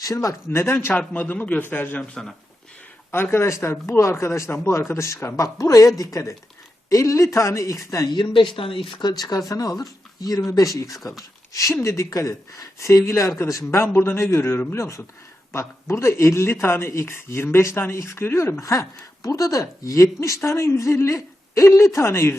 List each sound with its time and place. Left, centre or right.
0.0 s speech: left
3.1 s speech: left
8.1 s speech: left
9.5 s speech: left
11.2 s a sound: left
11.7 s speech: left
18.6 s speech: left